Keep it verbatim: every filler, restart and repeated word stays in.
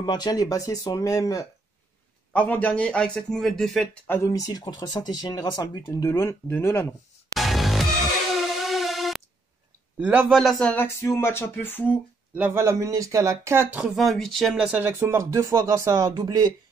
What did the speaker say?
Maintien, les Bassiers sont même avant-dernier avec cette nouvelle défaite à domicile contre Saint-Étienne grâce à un but de, de Nolan Roux. Laval à Ajaccio, match un peu fou. Laval a mené jusqu'à la quatre-vingt-huitième. La Ajaccio marque deux fois grâce à un doublé.